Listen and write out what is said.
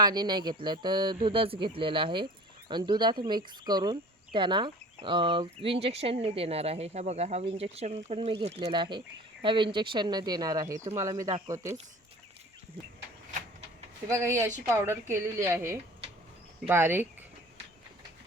पाणी नाही घेतलं, तर दूधच घेतलेलं आहे आणि दुधात मिक्स करून त्यांना इंजेक्शनने देणार आहे. ह्या बघा, हा इंजेक्शन पण मी घेतलेला आहे. ह्या इंजेक्शनने देणार आहे. तुम्हाला मी दाखवतेच. हे बघा, ही अशी पावडर केलेली आहे बारीक.